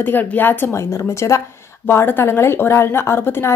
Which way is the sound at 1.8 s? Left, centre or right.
Left.